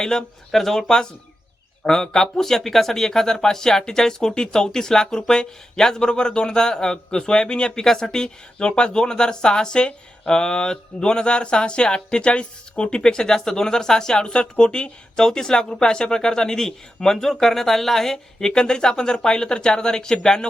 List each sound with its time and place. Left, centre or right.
0.0 s speech: centre